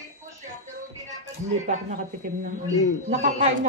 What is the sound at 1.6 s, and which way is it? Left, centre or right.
Speech, right.